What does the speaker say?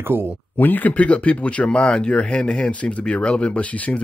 Cool. When you can pick up people with your mind, your hand-to-hand seems to be irrelevant, but she seems to